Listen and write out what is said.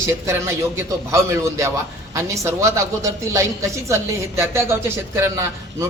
शेतकऱ्यांना योग्य तो भाव मिळवून द्यावा आणि सर्वात अगोदर ती लाईन कशी चालली हे त्या त्या गावच्या शेतकऱ्यांना.